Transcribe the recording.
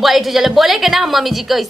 बैठ जले बोले के ना हम मम्मी जी कैसे।